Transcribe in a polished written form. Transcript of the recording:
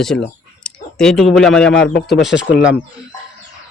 ছিল। তো এইটুকু বলে আমার বক্তব্য শেষ করলাম।